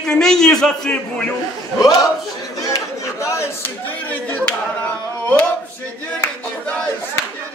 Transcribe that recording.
Мені за цибулю. Оп, шидири, дай, шидири, дідара. Оп, шидири, дай, шидири.